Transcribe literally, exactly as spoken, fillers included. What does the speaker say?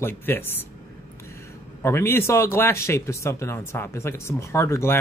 Like this. Or maybe it's all glass shaped or something on top. It's like some harder glass.